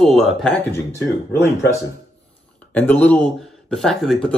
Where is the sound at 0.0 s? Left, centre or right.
Centre.